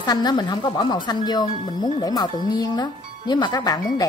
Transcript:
Xanh đó mình không có bỏ màu xanh vô, mình muốn để màu tự nhiên đó. Nếu mà các bạn muốn đẹp.